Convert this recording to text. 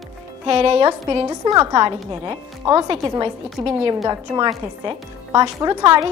TRYÖS 1. sınav tarihleri 18 Mayıs 2024 Cumartesi, başvuru tarihi.